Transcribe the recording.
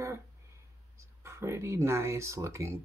It's a pretty nice looking